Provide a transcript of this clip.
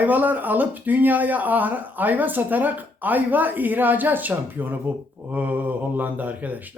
Ayvalar alıp dünyaya ayva satarak ayva ihracat şampiyonu bu Hollanda arkadaşlar.